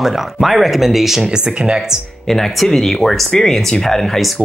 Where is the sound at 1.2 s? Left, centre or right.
Centre.